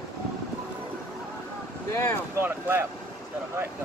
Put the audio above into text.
Damn. You're gonna clap instead of hunt.